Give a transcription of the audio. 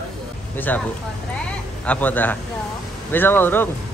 Bisa, Bu? Apa ta? Ya. Bisa apa urung?